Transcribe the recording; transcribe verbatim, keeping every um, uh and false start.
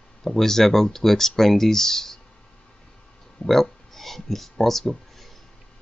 I was able to explain this well, if possible.